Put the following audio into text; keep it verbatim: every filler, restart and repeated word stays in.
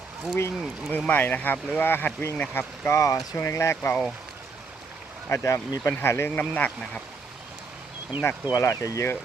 ผู้วิ่งมือใหม่นะครับ หรือว่าหัดวิ่งนะครับ ก็ช่วงแรกๆเรา อาจจะมีปัญหาเรื่องน้ำหนักนะครับ น้ำหนักตัวเราอาจจะเยอะ